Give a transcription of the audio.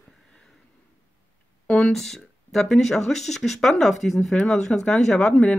Und da bin ich auch richtig gespannt auf diesen Film. Also ich kann es gar nicht erwarten, mir den